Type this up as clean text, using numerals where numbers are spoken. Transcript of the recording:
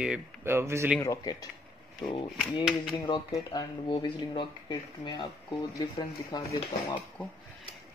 ये विजलिंग रॉकेट। तो ये विजलिंग रॉकेट एंड वो विजलिंग रॉकेट में आपको डिफरेंस दिखा देता हूँ आपको।